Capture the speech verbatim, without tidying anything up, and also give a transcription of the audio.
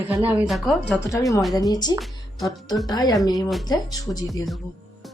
এখানে আমি দেখো যতটা আমি ময়দা নিয়েছি ততটাই আমি এর মধ্যে সুজি দিয়ে দেবো।